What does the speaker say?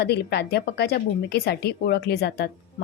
प्राध्यापकाच्या भूमिकेसाठी ओळखले जातात.